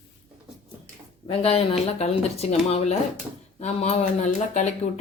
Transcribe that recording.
வெங்காயம் நல்லா கலந்துருச்சுங்க மாவில். நான் மாவை நல்லா கலக்கி விட்டு.